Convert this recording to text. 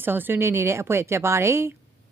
ဆုံဆွေးနွေးနေတဲ့အဖွဲ့ဖြစ်ပါတယ်။